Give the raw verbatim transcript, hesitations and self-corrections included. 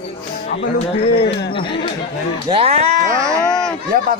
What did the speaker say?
Apa lu, Bim? Ya. Ya Pak.